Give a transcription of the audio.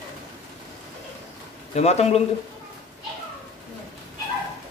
Udah matang belum tuh?